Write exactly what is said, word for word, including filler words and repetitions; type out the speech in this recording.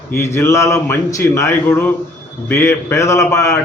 ఈ జిల్లాలో మంచి నాయకుడు, బే పేదల.